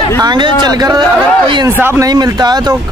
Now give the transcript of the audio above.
आगे चलकर अगर कोई इंसाफ नहीं मिलता है तो।